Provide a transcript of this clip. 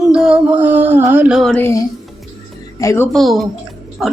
বলো রে। এই গোপু।